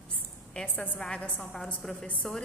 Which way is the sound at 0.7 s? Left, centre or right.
Left.